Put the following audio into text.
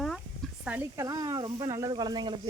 சளிக்கெல்லாம் ரொம்ப நல்லது குழந்தைங்களுக்கு.